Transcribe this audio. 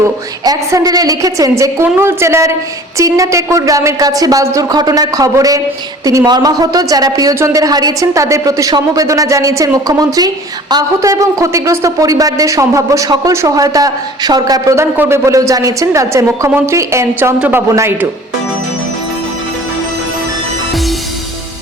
এক স্যান্ডেলে লিখেছেন যে কুর্নুল জেলার চিন্নাটেকুর গ্রামের কাছে বাস দুর্ঘটনার খবরে তিনি মর্মাহত। যারা প্রিয়জনদের হারিয়েছেন তাদের প্রতি সমবেদনা জানিয়েছেন মুখ্যমন্ত্রী। আহত এবং ক্ষতিগ্রস্ত পরিবারদের সম্ভাব্য সকল সহায়তা সরকার প্রদান করবে বলেও জানিয়েছেন রাজ্যের মুখ্যমন্ত্রী এন চন্দ্রবাবু নাইডু।